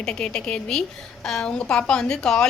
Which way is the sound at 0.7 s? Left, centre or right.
Centre.